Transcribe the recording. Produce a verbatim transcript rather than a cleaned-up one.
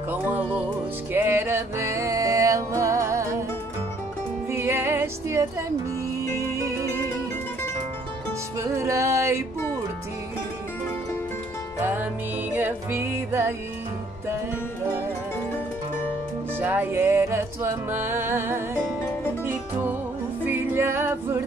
Com a luz que era dela, vieste até mim. Esperei por ti a minha vida inteira. Já era tua mãe e tu, filha.